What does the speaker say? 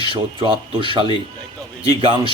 1974 সালে জিগাং।